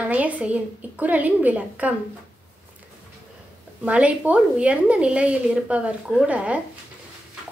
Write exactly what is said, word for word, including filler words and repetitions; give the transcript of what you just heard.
அனைய chain. இக்குறளின் விளக்கம்: மலை போல் உயர்ந்த நிலையில் இருப்பவர் கூட.